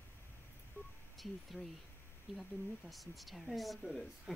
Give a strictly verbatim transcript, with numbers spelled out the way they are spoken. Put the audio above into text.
T three, you have been with us since Taris. Hey, look who it is.